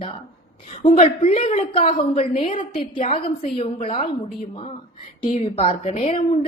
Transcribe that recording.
உங்கள் பிள்ளைகளுக்காக உங்கள் நேரத்தை தியாகம் செய்ய உங்களால் முடியுமா? டிவி பார்க்க நேரம் உண்டு.